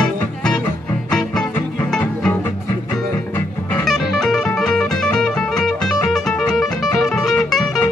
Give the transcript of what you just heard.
(no speech)